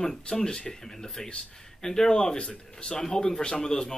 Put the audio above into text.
Someone just hit him in the face. And Daryl obviously did. So I'm hoping for some of those moments.